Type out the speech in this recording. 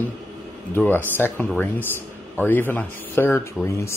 Do a second rinse or even a third rinse.